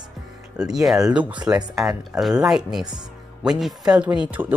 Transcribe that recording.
Yeah, looseness and lightness. When he felt when he took the